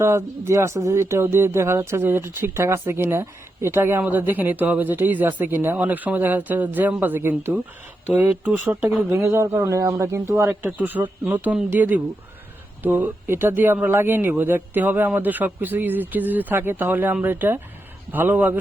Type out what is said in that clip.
দিয়ে আছে, এটাও দিয়ে দেখা যাচ্ছে যে এটা ঠিকঠাক আছে কিনা, এটাকে আমাদের দেখে নিতে হবে যে এটা ইজি আছে কিনা। অনেক সময় দেখা যাচ্ছে জ্যাম বাজে কিন্তু, তো এই টুস রডটা কিন্তু ভেঙে যাওয়ার কারণে আমরা কিন্তু আরেকটা টুস রড নতুন দিয়ে দিব। তো এটা দিয়ে আমরা লাগিয়ে নিব, দেখতে হবে আমাদের সবকিছু ইজি টিজি যদি থাকে তাহলে আমরা এটা ভালোভাবে।